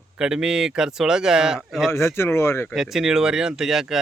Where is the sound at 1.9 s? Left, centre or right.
Left.